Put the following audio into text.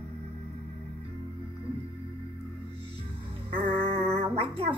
What the